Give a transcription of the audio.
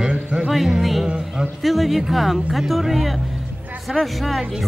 Войны, тыловикам, которые сражались.